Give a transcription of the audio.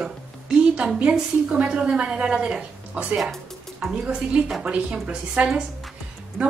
Y también 5 metros de manera lateral. O sea, amigos ciclistas, por ejemplo, si sales, no